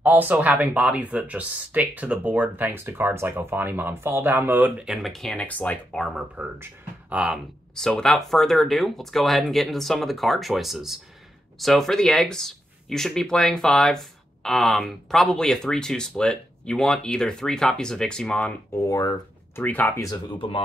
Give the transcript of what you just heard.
Also having bodies that just stick to the board thanks to cards like Ophanimon Fall Down Mode and mechanics like Armor Purge. So without further ado, let's go ahead and get into some of the card choices. So for the eggs, you should be playing 5, probably a 3-2 split. You want either 3 copies of Viximon or 3 copies of Upamon.